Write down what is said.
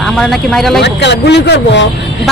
আমার নাকি মাইরা লাগবে। গুলি করবো।